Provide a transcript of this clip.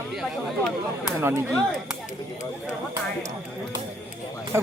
แน่นอนจริงๆ